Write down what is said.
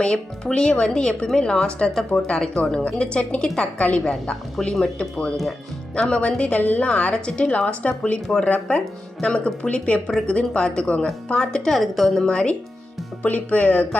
புளியை வந்து எப்பவுமே லாஸ்ட்டாக தான் போட்டு அரைக்கணுங்க. இந்த சட்னிக்கு தக்காளி வேண்டாம், புளி மட்டும் போதுங்க. நம்ம வந்து இதெல்லாம் அரைச்சிட்டு லாஸ்ட்டாக புளி போடுறப்ப நமக்கு புளிப்பு எப்படி இருக்குதுன்னு பார்த்துக்கோங்க. பார்த்துட்டு அதுக்கு தகுந்த மாதிரி புளிப்பு.